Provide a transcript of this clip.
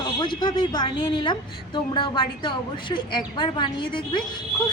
সহজভাবেই বানিয়ে নিলাম। তোমরাও বাড়িতে অবশ্যই একবার বানিয়ে দেখবে, খুব।